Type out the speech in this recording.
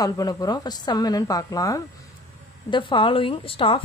Solve பண்ண போகிறோம். First sum என்னன்னு பார்க்கலாம். The following staff.